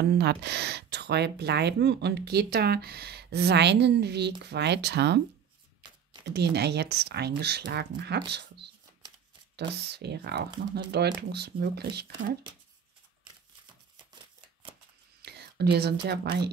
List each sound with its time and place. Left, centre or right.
0.0 s speech: right
6.2 s speech: right
14.1 s shuffling cards: right
15.2 s speech: right